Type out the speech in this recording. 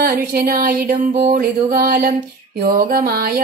മനുഷ്യനായിടുമ്പോൾ ഇതുകാലം യോഗമായ.